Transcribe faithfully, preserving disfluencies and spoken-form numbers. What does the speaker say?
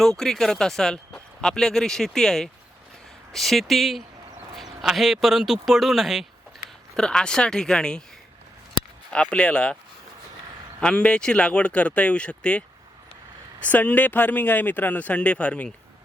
नोकरी करत असाल, आपल्या घरी शेती आहे, शेती आहे परंतु पडून आहे, तर अशा ठिकाणी आपल्याला आंब्याची लागवड करता येऊ शकते. संडे फार्मिंग आहे मित्रांनो, संडे फार्मिंग.